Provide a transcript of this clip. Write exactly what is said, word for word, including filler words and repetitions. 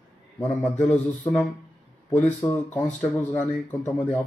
మనం మధ్యలో చూస్తున్నాం, పోలీసు కానిస్టేబుల్స్ కానీ కొంతమంది.